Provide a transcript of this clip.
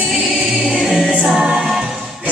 His eye.